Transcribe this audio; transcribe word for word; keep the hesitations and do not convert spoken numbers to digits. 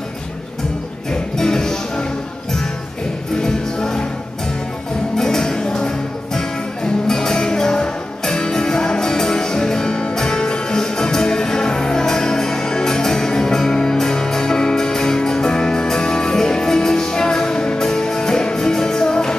Et puis chien, et puis toi.